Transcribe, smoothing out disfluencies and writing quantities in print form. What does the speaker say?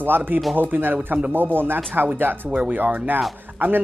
A lot of people hoping that it would come to mobile, and that's how we got to where we are now. I'm going